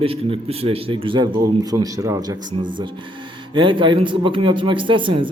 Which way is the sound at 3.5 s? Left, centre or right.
Centre.